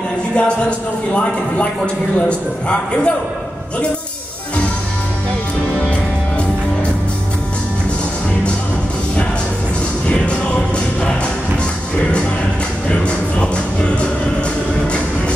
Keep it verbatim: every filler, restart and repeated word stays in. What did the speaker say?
You guys let us know if you like it. If you like what you hear, let us know. All right, here we go. Look at.